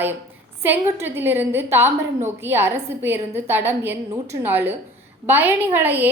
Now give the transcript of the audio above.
செங்குன்றத்திலிருந்து தாம்பரம் நோக்கி அரசு பேருந்து தடம் எண் 104 பயணிகளை.